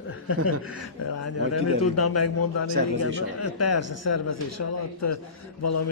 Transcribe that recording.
Lányra nem tudnám megmondani. Igen, persze, szervezés alatt valami.